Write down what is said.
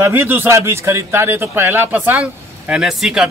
तभी दूसरा बीज खरीदता है, नहीं तो पहला पसंद NSC का।